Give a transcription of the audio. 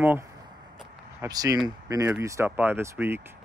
I've seen many of you stop by this week.